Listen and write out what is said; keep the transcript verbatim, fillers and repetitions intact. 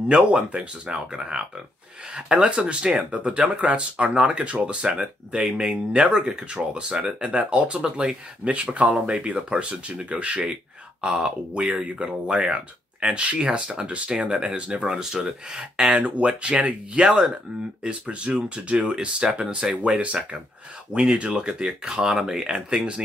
No one thinks is now gonna happen. And let's understand that the Democrats are not in control of the Senate. They may never get control of the Senate, and that ultimately Mitch McConnell may be the person to negotiate uh, where you're gonna land. And she has to understand that and has never understood it. And what Janet Yellen is presumed to do is step in and say, wait a second, we need to look at the economy and things need